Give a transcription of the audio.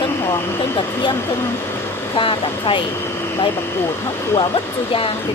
ทิงหอมเทิงกระเทียมเทิงข่าตะไคร้ใบบักกูดเฮาคั่วเบิดซุอย่างพี่